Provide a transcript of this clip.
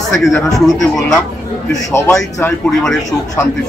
থেকে যেটা শুরুতে বললাম যে সবাই চায় পরিবারের সুখ শান্তি।